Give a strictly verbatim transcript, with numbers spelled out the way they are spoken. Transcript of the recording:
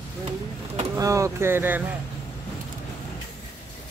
Okay then.